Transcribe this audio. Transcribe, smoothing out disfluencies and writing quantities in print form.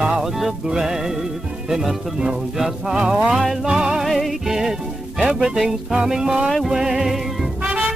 Clouds of gray, they must have known just how I like it. Everything's coming my way.